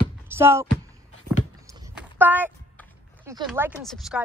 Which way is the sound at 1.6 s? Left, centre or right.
Centre.